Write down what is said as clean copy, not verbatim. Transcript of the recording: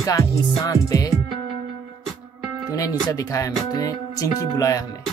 का इंसान बे। तूने नीचा दिखाया हमें, तूने चिंकी बुलाया हमें।